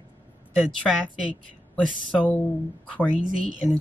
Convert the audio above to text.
The traffic was so crazy and the